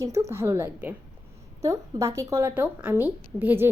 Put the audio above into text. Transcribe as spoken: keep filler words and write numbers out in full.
কিন্তু ভালো লাগবে। তো বাকি কলাটাও আমি ভেজে।